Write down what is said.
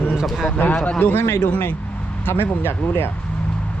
สภาพ ดูข้างในดูข้างในทำให้ผมอยากรู้เลยอะ